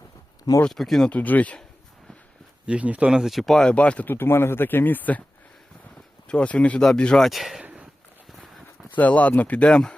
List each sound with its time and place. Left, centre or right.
0.7 s speech: centre
1.1 s speech: left
2.6 s speech: centre
3.8 s speech: centre
4.1 s speech: left
6.2 s speech: centre
7.3 s speech: centre
7.6 s a sound: right
9.0 s speech: left